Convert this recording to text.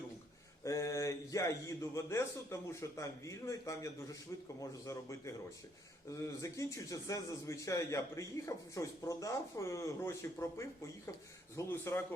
Рук. Я їду в Одесу, тому що там вільно і там я дуже швидко можу заробити гроші. Закінчується це зазвичай: я приїхав, щось продав, гроші пропив, поїхав з голою сракою.